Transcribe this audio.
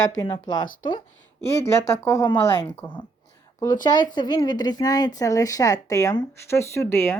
Пінопласту і для такого маленького. Получається, він відрізняється лише тим, що сюди.